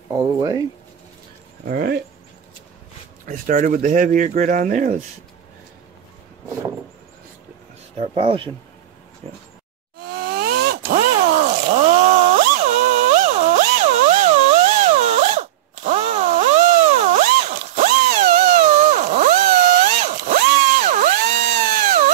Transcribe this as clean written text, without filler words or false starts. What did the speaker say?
All the way. All right. I started with the heavier grit on there. Let's start polishing. Yeah.